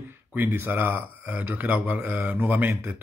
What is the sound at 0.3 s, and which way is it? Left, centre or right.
Speech, right.